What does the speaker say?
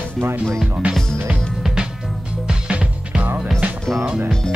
Vibrate on the cloud and cloud.